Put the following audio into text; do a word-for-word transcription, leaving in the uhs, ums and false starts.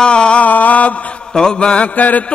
तौबा कर।